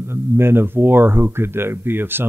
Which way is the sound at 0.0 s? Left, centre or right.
Right.